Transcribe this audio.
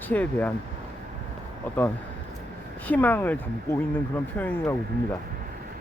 대한 어떤 희망을 담고 있는 그런 표현이라고 봅니다.